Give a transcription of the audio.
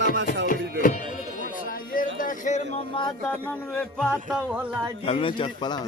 شاعر د خیر محمد نن وې پاته ولګي.